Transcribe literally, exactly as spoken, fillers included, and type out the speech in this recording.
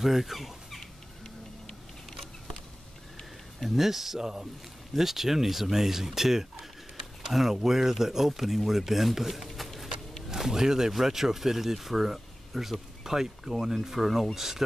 Very cool. And this, um, this chimney's amazing too. I don't know where the opening would have been, but well, here they've retrofitted it for, a, there's a pipe going in for an old stove.